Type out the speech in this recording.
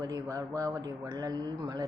வாழ்வாவதே வள்ளலில் மலர்.